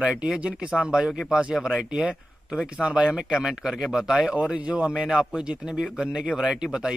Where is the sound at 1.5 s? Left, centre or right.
Centre.